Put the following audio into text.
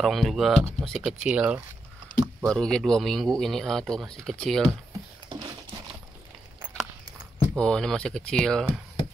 Terong juga masih kecil, baru 2 minggu ini tuh masih kecil. Oh, ini masih kecil.